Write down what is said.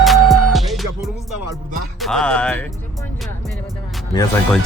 Ve Japonumuz da var burada. Hi. Japonca merhaba demen lazım. 皆さんこんに。